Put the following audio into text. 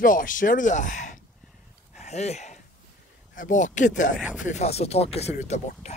Lars, ser du det? Hej. Det är bakigt där. Fy fan så taket ser ut där borta.